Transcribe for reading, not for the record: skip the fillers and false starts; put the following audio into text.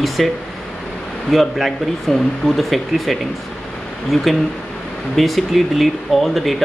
Reset your BlackBerry phone to the factory settings. You can basically delete all the data.